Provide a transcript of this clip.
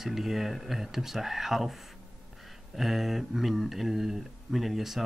اللي هي تمسح حرف من اليسار.